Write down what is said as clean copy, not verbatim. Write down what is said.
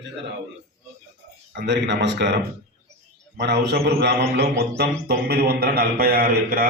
అందరికీ నమస్కారం. మన ఔషాపూర్ గ్రామంలో మొత్తం 946 ఎకరాల.